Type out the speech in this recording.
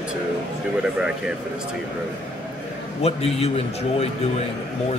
To do whatever I can for this team, really. What do you enjoy doing more